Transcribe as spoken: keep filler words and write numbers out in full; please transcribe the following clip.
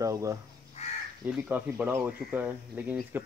होगा। ये भी काफ़ी बड़ा हो चुका है, लेकिन इसके।